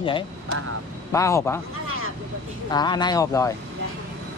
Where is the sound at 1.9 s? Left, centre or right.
Right.